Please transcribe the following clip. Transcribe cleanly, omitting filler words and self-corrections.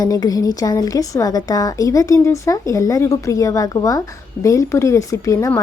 ಮನೆ ಗೃಹಿಣಿ ಚಾನಲ್ಗೆ ಸ್ವಾಗತ. ಇವತ್ತಿನ ದಿವಸ ಎಲ್ಲರಿಗೂ ಪ್ರಿಯವಾಗುವ ಬೇಲ್ಪುರಿ ರೆಸಿಪಿಯನ್ನು.